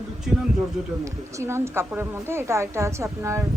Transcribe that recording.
Chinon জর্জেটের মধ্যে। Chinon কাপড়ের মধ্যে। এটা একটা আছে আপনার।